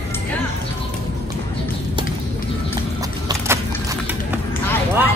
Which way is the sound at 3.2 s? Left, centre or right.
Centre.